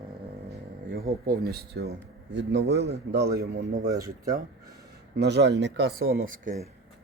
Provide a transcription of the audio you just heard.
Його повністю відновили, дали йому нове життя. На жаль, не касоновський.